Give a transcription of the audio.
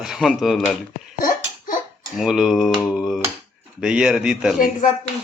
ಮಂತೊಂದುಲ್ಲ ಮೂಲು ಬೆಯ್ಯರ ದೀತಲ್ಲಿ.